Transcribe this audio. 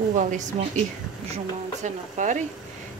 Kuvali smo i žumance na pari.